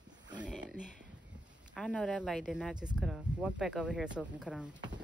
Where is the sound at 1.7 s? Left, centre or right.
Centre.